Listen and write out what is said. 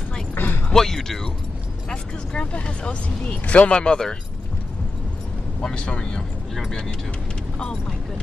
Like Grandpa. What you do? That's because Grandpa has OCD. Film my mother. Mommy's filming you. You're going to be on YouTube. Oh my goodness.